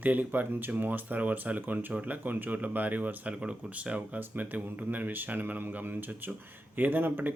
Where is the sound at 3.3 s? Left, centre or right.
Centre.